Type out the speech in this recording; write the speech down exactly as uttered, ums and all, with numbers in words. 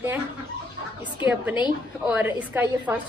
हैं इसके अपने ही। और इसका ये फर्स्ट।